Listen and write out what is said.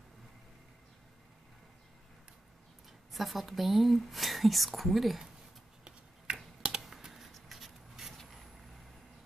Essa foto bem escura.